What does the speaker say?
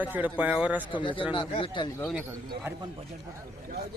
खेळ पायावर असतो मित्रांनो. अरे पण बजेट.